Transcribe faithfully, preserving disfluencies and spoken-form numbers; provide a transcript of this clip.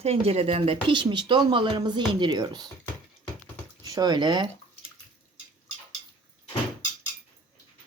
Tencereden de pişmiş dolmalarımızı indiriyoruz. Şöyle.